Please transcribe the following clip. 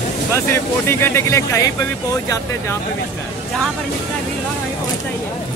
बस रिपोर्टिंग करने के लिए कहीं पे भी पहुंच जाते हैं, जहाँ पे मिलता है, जहाँ पर मिलता है भीड़ भाड़ वहीं पहुँचता ही है।